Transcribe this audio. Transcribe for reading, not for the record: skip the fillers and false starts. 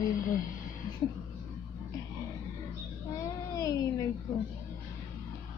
Boy. Ay, naku.